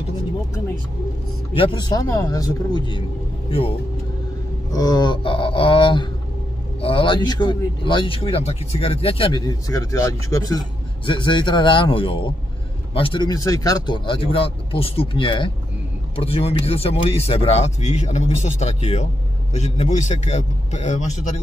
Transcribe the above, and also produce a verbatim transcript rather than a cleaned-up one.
Zmokneš. Já půjdu s váma, já se doprovodím, jo. Uh, a, a, a Ládičkovi, Ládičkovi dám taky cigarety, já ti dám jedny cigarety, Ládičku, já přes, ze, ze zítra ráno, jo. Máš tady u mě celý karton, ale ti budu dát postupně, protože oni by ti to třeba mohli i sebrat, víš, anebo bys to ztratil. Takže neboj se, k, p, máš to tady.